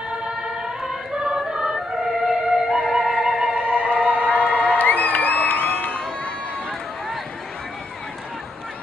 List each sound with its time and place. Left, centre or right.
0.4 s choir: centre
2.9 s music: centre
3.6 s music: right
4.3 s music: left